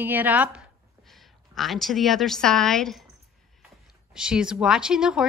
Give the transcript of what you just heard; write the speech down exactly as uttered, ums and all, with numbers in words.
It up onto the other side. She's watching the horse.